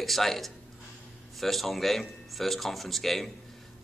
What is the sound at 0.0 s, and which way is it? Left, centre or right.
A man's voice, centre.